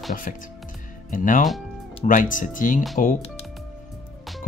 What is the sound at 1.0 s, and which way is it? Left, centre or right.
Speech, left.